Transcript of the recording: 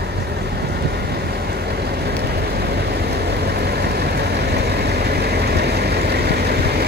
(no speech)